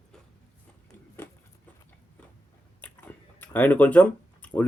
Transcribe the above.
And కొంచెం.